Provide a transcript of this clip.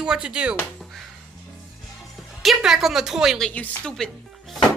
What to do. Get back on the toilet, you stupid.